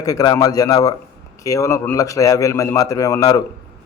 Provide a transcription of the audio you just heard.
గ్రామాల జనాభా కేవలం 2,50,000 మంది మాత్రమే ఉన్నారు.